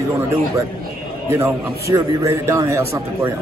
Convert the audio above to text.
He's going to do, but, you know, I'm sure he'll be ready down and have something for him.